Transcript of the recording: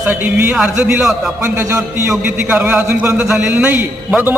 साठी मी अर्ज दिला होता, पण त्याच्यावरती योग्य ती कारवाई अजूनपर्यंत झालेली नाही. मला.